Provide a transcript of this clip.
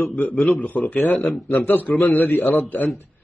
بنبل خلقها، لم تذكر من الذي أردت أنت.